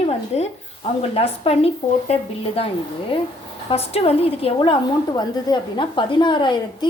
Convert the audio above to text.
வந்து அவங்க லஸ் பண்ணி போட்ட பில்லு தான் இது. ஃபஸ்ட்டு வந்து இதுக்கு எவ்வளோ அமௌண்ட்டு வந்தது அப்படின்னா 16,000.